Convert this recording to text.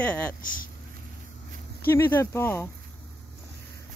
Catch. Give me that ball.